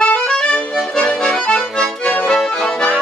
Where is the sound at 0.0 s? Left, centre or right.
Left.